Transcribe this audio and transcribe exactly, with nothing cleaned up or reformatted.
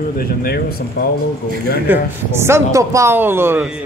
Rio de Janeiro, São Paulo, Goiânia. Santo Paulo!